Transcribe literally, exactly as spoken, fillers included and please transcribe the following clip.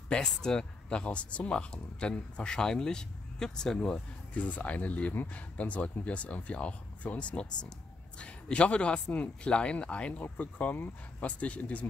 Beste daraus zu machen. Denn wahrscheinlich gibt's ja nur dieses eine Leben, dann sollten wir es irgendwie auch für uns nutzen. Ich hoffe, du hast einen kleinen Eindruck bekommen, was dich in diesem